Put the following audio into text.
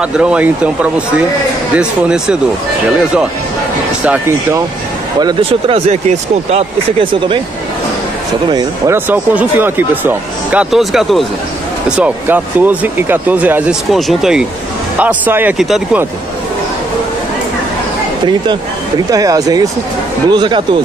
Padrão aí então para você desse fornecedor, beleza? Ó, está aqui então. Olha, deixa eu trazer aqui esse contato. Esse aqui é seu também? Seu também, né? Olha só o conjuntinho aqui, pessoal. 14, 14. Pessoal, 14 e 14 reais esse conjunto aí. A saia aqui tá de quanto? 30 reais, é isso? Blusa 14.